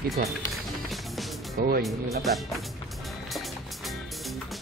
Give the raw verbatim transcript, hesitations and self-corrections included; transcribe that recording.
Kỹ thuật cấu hình cũng như lắp đặt.